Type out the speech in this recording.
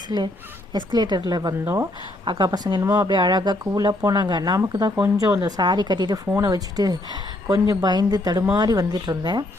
எஸ்கலேட்டரில் வந்தோம். அக்கா பசங்க என்னமோ அப்படியே அழகாக கூலாக போனாங்க. நமக்கு தான் கொஞ்சம் அந்த சாரி கட்டிட்டு ஃபோனை வச்சுட்டு கொஞ்சம் பயந்து தடுமாறி வந்துட்டு இருந்தேன்.